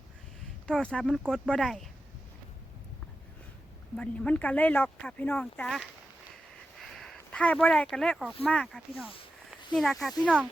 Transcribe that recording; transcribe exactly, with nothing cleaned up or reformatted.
โทรศัพท์มันกดบ่ได้ บัดนี้มันก็เลยล็อกค่ะพี่น้องจ้า ถ่ายบ่ได้ก็เลยออกมาค่ะพี่น้อง นี่แหละค่ะพี่น้อง